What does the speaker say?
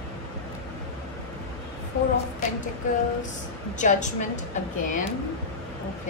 Four of Pentacles, Judgment again. Okay.